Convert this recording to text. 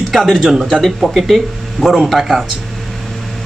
কাদের জন্য? যাদের পকেটে গরম টাকা আছে।